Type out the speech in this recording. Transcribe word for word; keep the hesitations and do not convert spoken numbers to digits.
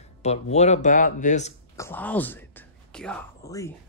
But what about this closet? Golly.